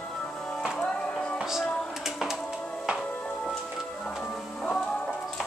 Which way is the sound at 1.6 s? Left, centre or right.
Left.